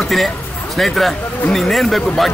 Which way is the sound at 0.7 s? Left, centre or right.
Centre.